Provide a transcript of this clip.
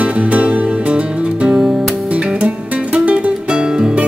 (no speech)